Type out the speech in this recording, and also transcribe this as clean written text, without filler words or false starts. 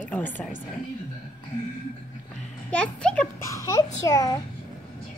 Oh, sorry, sorry. Let's take a picture.